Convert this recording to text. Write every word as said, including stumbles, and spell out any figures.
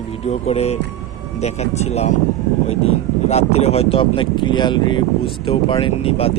Video করে দেখাচ্ছিলাম ওই দিন। রাত্রে হয়তো আপনার ক্লিয়ারলি বুঝতেও পারেননি বা।